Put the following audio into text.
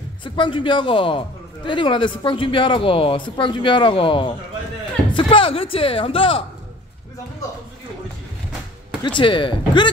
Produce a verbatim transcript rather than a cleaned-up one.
석방 준비하고. 때리고 나한테 석방 준비하라고. 석방 준비하라고. 석방, 그렇지. 한 번 더. 그렇지. 그렇지.